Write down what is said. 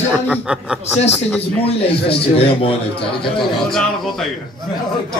60 is een mooie leeftijd. 60 is een heel mooie leeftijd. Ik heb dat gehad. Dadelijk wel tegen.